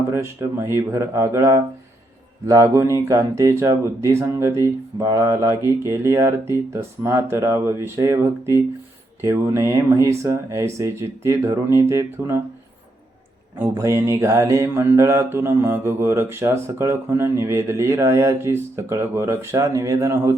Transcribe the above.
भ्रष्ट महिभर आगळा. लागोनी कांतेच्या बुद्धिसंगती बाळा लागी केली आरती. तस्मात राव विषय भक्ती ठेवू नये महिस ऐसे चित्ती धरुणी तेथून उभय निघाले मंडळातून. मग गोरक्षा सकळ खून निवेदली रायाची सकळ गोरक्षा निवेदन होती.